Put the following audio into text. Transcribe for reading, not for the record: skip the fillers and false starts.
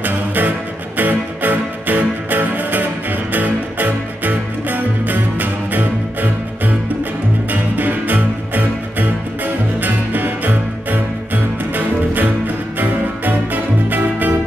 (no speech)